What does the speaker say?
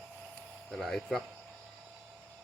สลายฟัก